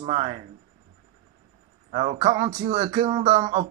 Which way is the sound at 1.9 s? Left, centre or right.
Centre.